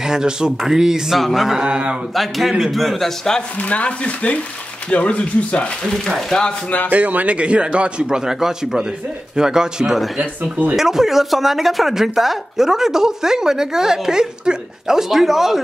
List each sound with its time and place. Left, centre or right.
0.0 s a man's voice: centre
1.6 s a man's voice: right
2.1 s a man's voice: centre
3.5 s speech: left
5.9 s speech: centre
6.9 s speech: right
7.3 s a man's voice: right
8.2 s speech: centre